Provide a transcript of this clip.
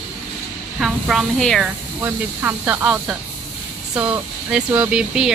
Come from here, will be pumped out. So this will be beer.